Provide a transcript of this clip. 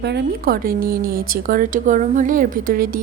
এবার আমি কড়াই নিয়ে নিয়েছি। কড়াইটি গরম হলে এর ভিতরে দিয়ে